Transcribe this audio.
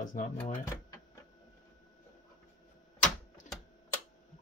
That's not in the way.